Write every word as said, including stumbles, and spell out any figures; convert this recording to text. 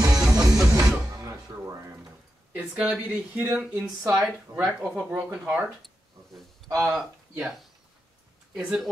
Aslında buydu. I'm not sure where I am now. It's gonna be the hidden inside wreck of a broken heart. Okay. Uh, yeah. Is it?